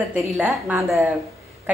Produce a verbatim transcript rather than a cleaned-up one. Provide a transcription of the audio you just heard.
தெரியல. நான் அந்த.